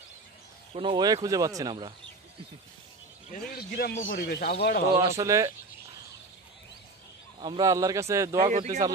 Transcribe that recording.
কোনো ওয়ে খুঁজে পাচ্ছি না আমরা। গ্রাম্য পরিবেশ, আবহাওয়াটা তো আসলে আমরা আল্লাহর কাছে দোয়া করতেছি।